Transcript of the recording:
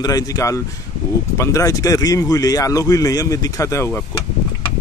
15 inch का rim wheel है, ये आलो व्हील नहीं है, मैं दिखाता हूँ आपको।